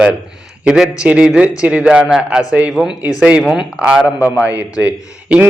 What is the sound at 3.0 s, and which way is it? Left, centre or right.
Speech, left.